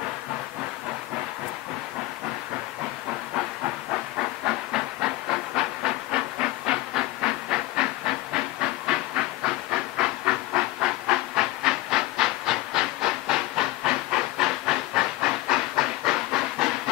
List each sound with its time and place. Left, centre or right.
4.5 s hiss: centre
7.2 s train: centre
8.8 s hiss: centre